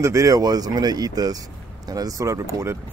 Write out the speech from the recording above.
The video was, I'm gonna eat this, and I just thought I'd record it.